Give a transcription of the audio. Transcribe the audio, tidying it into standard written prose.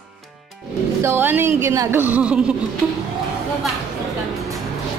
So, ano yung ginagawa mo? Go-vaccine kami.